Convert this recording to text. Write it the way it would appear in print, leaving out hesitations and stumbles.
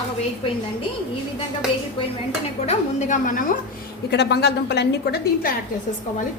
బాగా వేగిపోయిందండి. ఈ విధంగా వేగిపోయిన వెంటనే కూడా ముందుగా మనము ఇక్కడ బంగాళదుంపలన్నీ కూడా దీంట్లో యాడ్ చేసేసుకోవాలి.